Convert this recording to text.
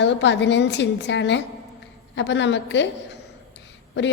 അളവ് 15 ഇഞ്ചാണ്. അപ്പം നമുക്ക് ഒരു